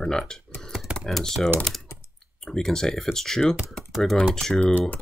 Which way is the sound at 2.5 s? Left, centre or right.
Centre.